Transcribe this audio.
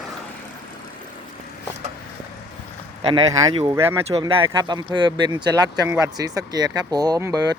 ท่านใดหาอยู่แวะมาชมได้ครับอำเภอเบญจลักษ์จังหวัดศรีสะเกษครับผมเบอร์